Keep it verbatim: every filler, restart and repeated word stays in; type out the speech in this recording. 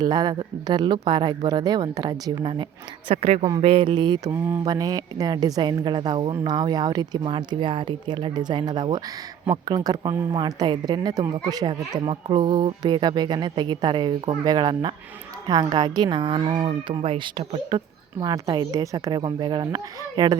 ಎಲ್ಲದರಲ್ಲೂ ಪಾರಾಗಿ ಬರೋದೇ ಒಂಥರ ಜೀವನನೇ. ಸಕ್ಕರೆ ಗೊಂಬೆಯಲ್ಲಿ ತುಂಬಾ ಡಿಸೈನ್ಗಳದಾವು. ನಾವು ಯಾವ ರೀತಿ ಮಾಡ್ತೀವಿ ಆ ರೀತಿ ಎಲ್ಲ ಡಿಸೈನ್ ಅದಾವು. ಮಕ್ಕಳನ್ನ ಕರ್ಕೊಂಡು ಮಾಡ್ತಾಯಿದ್ರೇ ತುಂಬ ಖುಷಿ ಆಗುತ್ತೆ. ಮಕ್ಕಳು ಬೇಗ ಬೇಗನೆ ತೆಗಿತಾರೆ ಈ ಗೊಂಬೆಗಳನ್ನು. ಹಾಗಾಗಿ ನಾನು ತುಂಬ ಇಷ್ಟಪಟ್ಟು ಮಾಡ್ತಾಯಿದ್ದೆ ಸಕ್ಕರೆ ಗೊಂಬೆಗಳನ್ನು. ಎರಡು.